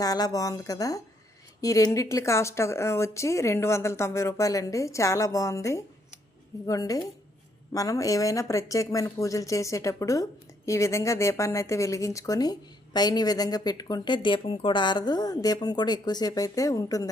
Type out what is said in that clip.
చాలా బాగుంది కదా. ఈ రెండిట్ల కాస్ట్ వచ్చి 290 రూపాయలండి. చాలా బాగుంది. ఇదిగోండి, మనం ఏవైనా ప్రత్యేకమైన పూజలు చేసేటప్పుడు ఈ విధంగా దీపాన్ని అయితే వెలిగించుకొని పైన ఈ విధంగా పెట్టుకుంటే దీపం కూడా ఆరదు, దీపం కూడా ఎక్కువసేపు అయితే ఉంటుంది.